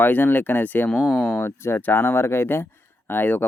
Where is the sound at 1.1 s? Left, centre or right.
Centre.